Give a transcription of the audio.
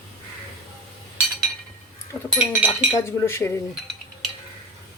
ততক্ষণ আমি বাকি কাজগুলো সেরে নিই।